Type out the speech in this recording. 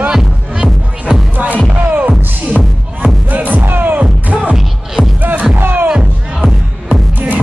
Right. Let's go. Let's go. Come on. Let's go.